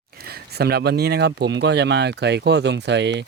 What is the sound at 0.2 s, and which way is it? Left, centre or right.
Speech, right.